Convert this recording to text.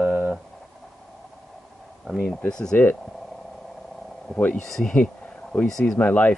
I mean, this is it. What you see is my life.